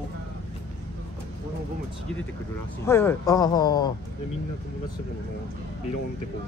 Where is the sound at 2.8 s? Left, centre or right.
Centre.